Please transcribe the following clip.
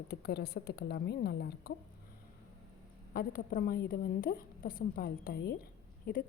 ரசத்துக்கு எல்லாமே நல்லாயிருக்கும். அதுக்கப்புறமா இது வந்து பசும்பால் தயிர். இது.